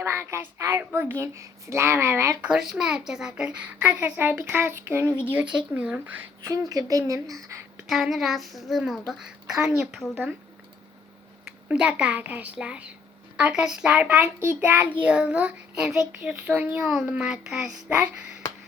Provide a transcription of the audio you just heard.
Merhaba arkadaşlar, bugün sizlerle beraber konuşma yapacağız arkadaşlar. Arkadaşlar, birkaç gün video çekmiyorum. Çünkü benim bir tane rahatsızlığım oldu. Kan yapıldım. Bir dakika arkadaşlar. Arkadaşlar, ben idrar yolu enfeksiyonu oldum arkadaşlar.